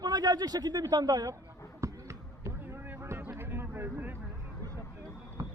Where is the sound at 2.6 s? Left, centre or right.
Right.